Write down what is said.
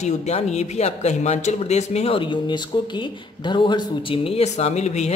उद्यान ये भी आपका हिमाचल प्रदेश में है और यूनेस्को की धरोहर सूची में ये शामिल भी है।